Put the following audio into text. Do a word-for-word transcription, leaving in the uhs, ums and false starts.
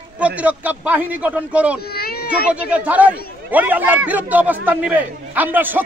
প্রতিরক্ষা বাহিনী গঠন করুন। যুগে যুগে যারাই ওলি আল্লাহর বিরুদ্ধে অবস্থান নিবে, আমরা।